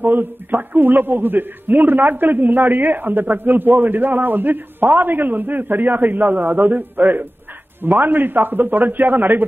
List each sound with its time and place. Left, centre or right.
0.0 s a man's voice: right